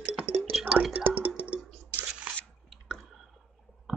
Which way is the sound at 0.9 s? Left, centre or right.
Right.